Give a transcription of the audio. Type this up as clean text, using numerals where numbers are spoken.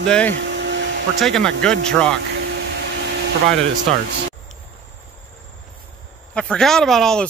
Today, we're taking the good truck, provided it starts. I forgot about all those.